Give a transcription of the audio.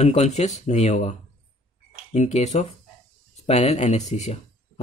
Unconscious नहीं होगा in case of spinal anaesthesia.